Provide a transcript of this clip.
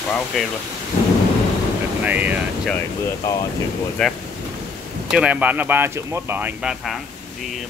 Quá ok luôn. Đợt này trời mưa to, chuyển mùa rét. Chiếc này em bán là 3,1 triệu, bảo hành 3 tháng, đi.